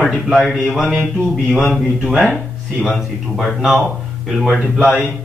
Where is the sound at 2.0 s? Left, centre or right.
Centre.